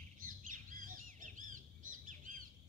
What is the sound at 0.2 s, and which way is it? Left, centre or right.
Bird, right.